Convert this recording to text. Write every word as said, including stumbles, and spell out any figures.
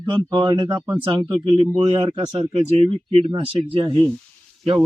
दोन फवारणीत आपण सांगतो की लिंबोळी अर्कासारखं जैविक कीटकनाशक जे आहे. या.